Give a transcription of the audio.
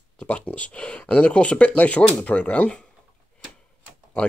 the buttons. And then, of course, a bit later on in the program, I